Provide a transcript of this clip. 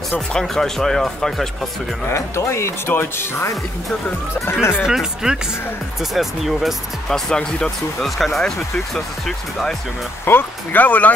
So, Frankreich, ja, Frankreich passt zu dir, ne? Hä? Deutsch. Deutsch. Nein, ich bin Türke. Twix, Twix, Twix. Das Essen IO West. Was sagen Sie dazu? Das ist kein Eis mit Twix, das ist Twix mit Eis, Junge. Hoch, egal wo lang.